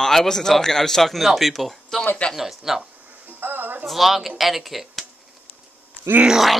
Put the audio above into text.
I wasn't talking. I was talking to the people. Don't make that noise. No. Oh, vlog etiquette.